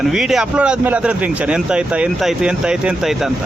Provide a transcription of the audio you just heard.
Video upload ಆದಮೇಲೆ ಅದರ tension, ಎಂತಾಯ್ತಾ, ಎಂತಾಯ್ತು, ಎಂತಾಯ್ತು, ಎಂತಾಯ್ತು ಅಂತ.